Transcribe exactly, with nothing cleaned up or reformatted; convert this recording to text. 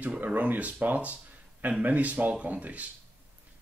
To erroneous paths and many small contigs.